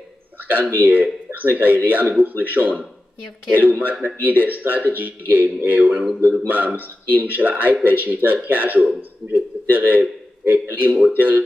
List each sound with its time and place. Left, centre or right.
0.4 s speech: right